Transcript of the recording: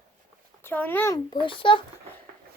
저는 벌써.